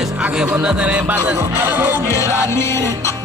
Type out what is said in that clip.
I came from nothing, ain't about to. I go get I need it.